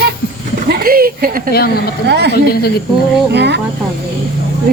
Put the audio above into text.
Kaya nga, matungkol din sa gitna. Oo, patag.